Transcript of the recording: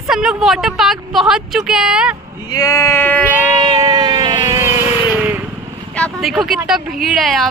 हम लोग water park पहुंच चुके हैं। ये देखो कितना भीड़ है यहाँ।